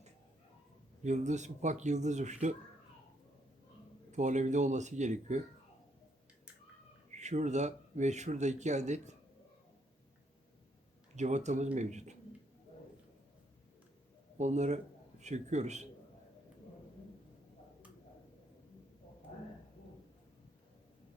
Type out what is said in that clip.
Yıldız, ufak yıldız uçlu tornavida olması gerekiyor. Şurada ve şurada iki adet cıvatamız mevcut. Onları söküyoruz.